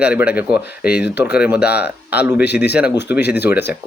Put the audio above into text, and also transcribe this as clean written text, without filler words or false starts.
আর বেটাকে এই তরকারির মধ্যে আলু বেশি দিছে না গুস্ত বেশি দিছে ওইটা চেক।